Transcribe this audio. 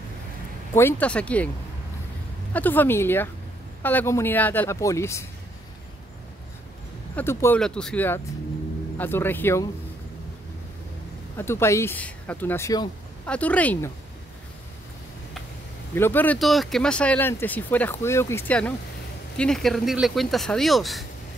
¿Cuentas a quién? A tu familia, a la comunidad, a la polis, a tu pueblo, a tu ciudad, a tu región, a tu país, a tu nación, a tu reino. Y lo peor de todo es que más adelante, si fueras judeo cristiano, tienes que rendirle cuentas a Dios.